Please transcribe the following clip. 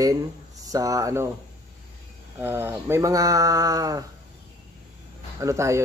Sa ano, may mga ano tayo.